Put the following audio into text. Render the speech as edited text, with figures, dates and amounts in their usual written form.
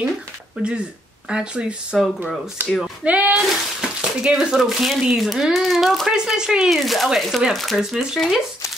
Which is actually so gross. Ew. Then they gave us little candies. Little Christmas trees. Okay, so we have Christmas trees.